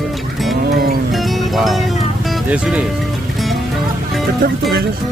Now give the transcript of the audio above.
와, 예술이에요. 태국도 괜찮습니다.